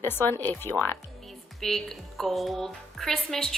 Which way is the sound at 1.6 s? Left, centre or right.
Centre.